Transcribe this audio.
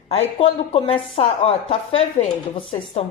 Aí quando começar, ó, tá fervendo, vocês estão